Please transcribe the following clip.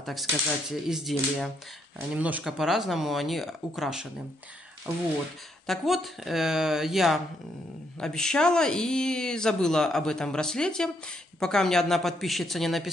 Так сказать, изделия. Немножко по-разному они украшены. Вот. Так вот, я обещала и забыла об этом браслете. Пока мне одна подписчица не написала,